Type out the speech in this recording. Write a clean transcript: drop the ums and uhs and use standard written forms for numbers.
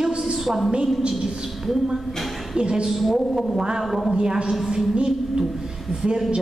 Encheu-se sua mente de espuma e ressoou como água um riacho infinito, verde.